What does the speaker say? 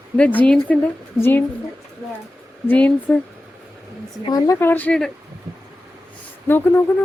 ഇത് ജീൻസിന്റെ ജീൻസ് നല്ല colour shade. നോക്ക് നോക്ക്.